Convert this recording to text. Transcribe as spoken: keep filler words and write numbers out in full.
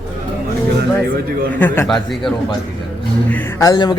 ബാസിക്കർ ബാസിക്കർ. അത് നമുക്ക്.